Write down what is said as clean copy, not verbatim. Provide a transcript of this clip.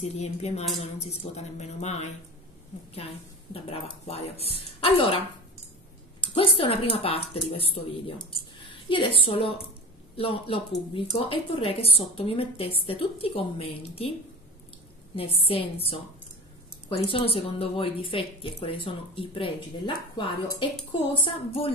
Si riempie mai, ma non si svuota nemmeno mai, ok? Da brava acquario. Allora, questa è una prima parte di questo video. Io adesso lo pubblico e vorrei che sotto mi metteste tutti i commenti, nel senso quali sono secondo voi i difetti e quali sono i pregi dell'acquario e cosa volete.